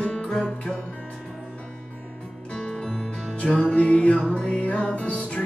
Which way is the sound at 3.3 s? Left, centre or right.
Left.